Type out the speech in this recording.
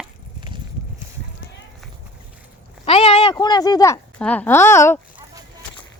અહીંયા અહીંયા ખૂણે સીધા. હા હા.